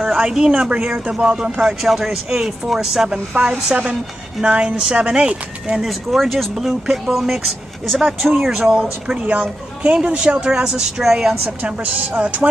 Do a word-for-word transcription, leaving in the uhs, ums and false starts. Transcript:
Her I D number here at the Baldwin Park Shelter is A four seven five seven nine seven eight. And this gorgeous blue pit bull mix is about two years old, pretty young. Came to the shelter as a stray on September uh, twentieth.